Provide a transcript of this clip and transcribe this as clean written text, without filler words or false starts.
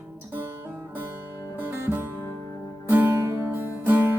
(no speech)